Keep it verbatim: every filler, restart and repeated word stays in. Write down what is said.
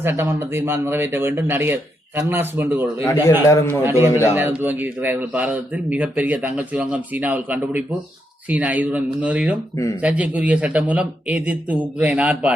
சட்டமன்ற தீர்மானம் நிறைவேற்ற வேண்டும், நடிகர் கருணாஸ் வேண்டுகோள். நடிகர் எல்லாரும் நடிகர்கள் எல்லாரும் துவங்கி இருக்கிறார்கள். பாரதத்தில் மிகப்பெரிய தங்கச் சுரங்கம் சீனாவில் கண்டுபிடிப்பு. சீனா இதுடன் முன்னேறிடும். ம். சர்ச்சைக்குரிய சட்டம் மூலம் எதிர்த்து உக்ரைன் ஆர்ப்பாட்டம்.